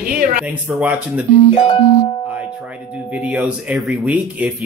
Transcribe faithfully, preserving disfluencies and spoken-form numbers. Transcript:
Thanks for watching the video. I try to do videos every week. If you